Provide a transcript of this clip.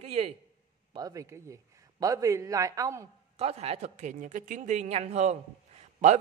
Cái gì? Bởi vì cái gì? Bởi vì loài ong có thể thực hiện những cái chuyến đi nhanh hơn. Bởi.